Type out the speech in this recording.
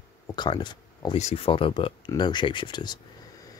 Or kind of. Obviously fodder, but no shapeshifters.